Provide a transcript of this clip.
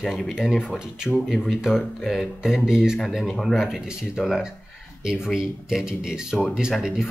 And you'll be earning 42 every 10 days, and then $126 every 30 days. So these are the